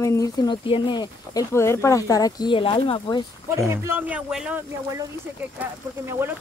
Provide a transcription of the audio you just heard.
Venir si no tiene el poder para estar aquí, el alma, pues. Por ejemplo, mi abuelo dice que, porque mi abuelo